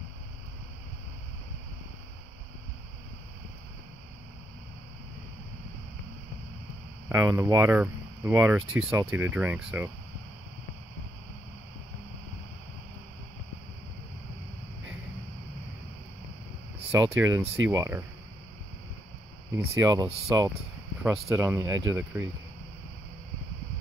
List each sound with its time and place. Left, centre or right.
7.1 s speech: centre
17.0 s speech: centre
19.6 s speech: centre